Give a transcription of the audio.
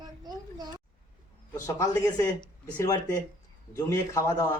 তো সকাল থেকে এসে পিসির বাড়িতে জমিয়ে খাওয়া দাওয়া।